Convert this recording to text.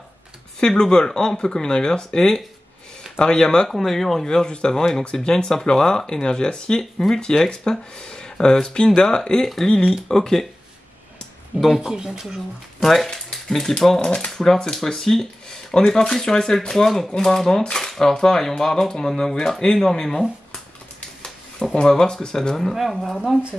Faibloball en peu commune reverse et Hariyama qu'on a eu en reverse juste avant, et donc c'est bien une simple rare, énergie acier, multi-exp, Spinda et Lily, ok. Donc, qui vient toujours. Ouais, mais qui n'est pas en full art cette fois-ci. On est parti sur SL3, donc Ombre Ardente. Alors pareil, Ombre Ardente, on en a ouvert énormément. Donc on va voir ce que ça donne. Ouais, Ombre Ardente.